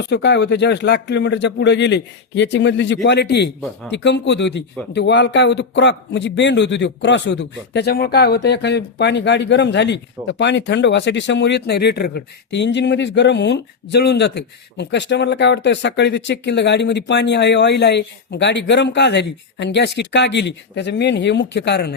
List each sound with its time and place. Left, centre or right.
0.0 s a man's voice: left